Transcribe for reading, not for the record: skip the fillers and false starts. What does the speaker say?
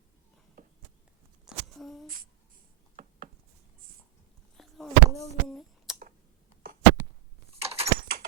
Tamam. Her zaman halı alıyorum ya.